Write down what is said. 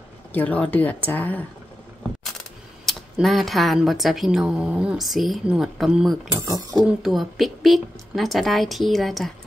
เดี๋ยวรอเดือดจ้า น่าทานบ่จ้ะพี่น้องสิหนวดปลาหมึกแล้วก็กุ้งตัวปิ๊กๆ น่าจะได้ที่แล้วจ้ะ